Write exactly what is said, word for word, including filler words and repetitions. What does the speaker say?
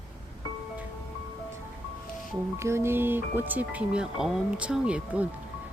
옥연이 꽃이 피면 엄청 예쁜.